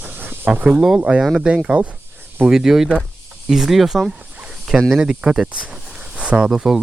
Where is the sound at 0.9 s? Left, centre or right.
Right.